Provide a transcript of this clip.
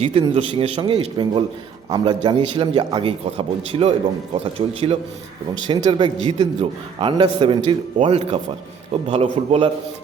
জিতেন্দ্র সিংয়ের সঙ্গে ইস্টবেঙ্গল আমরা জানিয়েছিলাম যে আগেই কথা বলছিল এবং কথা চলছিল। এবং centre back Jitendra under 17 world কাপার, খুব ভালো ফুটবলার।